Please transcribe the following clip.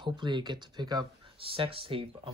Hopefully I get to pick up Sex Tape.